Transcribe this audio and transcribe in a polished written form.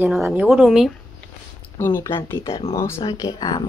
Lleno de amigurumi y mi plantita hermosa que amo.